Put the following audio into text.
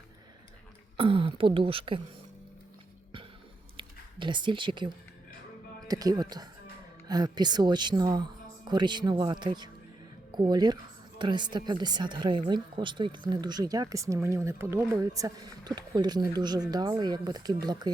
Подушки для стільчиків. Такий от пісочно-коричнуватий колір. 350 гривень. Коштують вони дуже якісні, мені вони подобаються. Тут колір не дуже вдалий, якби такий блакитний.